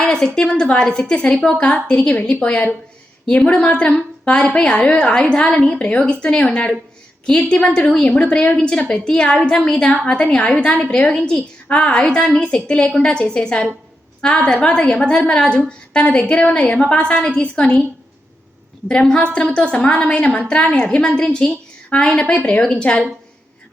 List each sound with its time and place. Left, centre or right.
0.0 s a sound: centre
0.3 s a woman's voice: centre
18.9 s a woman's voice: centre